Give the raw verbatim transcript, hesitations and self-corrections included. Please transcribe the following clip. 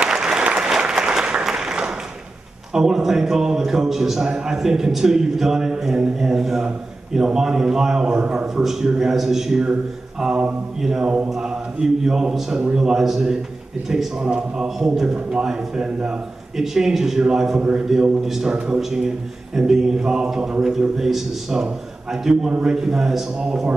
I want to thank all of the coaches. I, I think until you've done it, and, and uh, you know, Monty and Lyle are our first year guys this year, um, you know, uh, you, you all of a sudden realize that it, it takes on a, a whole different life, and uh, it changes your life a great deal when you start coaching and, and being involved on a regular basis. So I do want to recognize all of our